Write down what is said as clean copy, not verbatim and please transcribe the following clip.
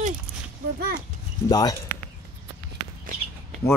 We're back. Dai.